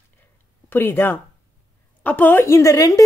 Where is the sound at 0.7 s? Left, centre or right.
Left.